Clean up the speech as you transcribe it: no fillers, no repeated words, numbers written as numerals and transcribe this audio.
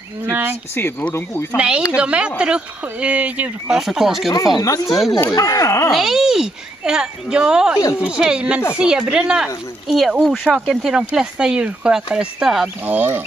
Nej. Typ zebror, de går ju fan Nej, de äter upp djurskötarna. Afrikanska elefanter går ju. Nej! Ja, i och för sig, men zebrorna är orsaken till de flesta djurskötares död. Ja, ja.